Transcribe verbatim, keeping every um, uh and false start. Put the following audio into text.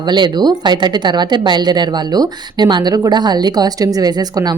అవ్వలేదు. Five thirty తర్వాతే బయలుదేరారు వాళ్ళు. మేము అందరం కూడా హల్దీ కాస్ట్యూమ్స్ వేసేసుకున్నాము.